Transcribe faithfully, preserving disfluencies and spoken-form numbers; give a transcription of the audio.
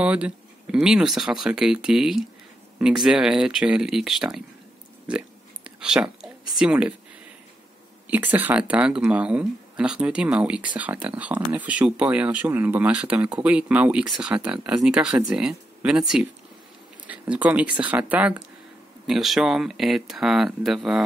מינוס אחת חלקי t נגזרת של איקס שתיים. זה. עכשיו, שימו לב, איקס אחת תג מהו? אנחנו יודעים מהו איקס אחת תג, נכון? איפשהו פה היה רשום לנו במערכת המקורית מהו איקס אחת תג. אז ניקח את זה ונציב. אז במקום איקס אחת תג נרשום את הדבר.